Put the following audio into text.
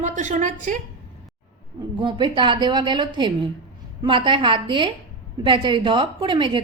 মতো শোনাচ্ছে। গোঁপে তা দেওয়া গেল থেমে। মাথায় হাত দিয়ে বেচারি ধপ করে মেঝে।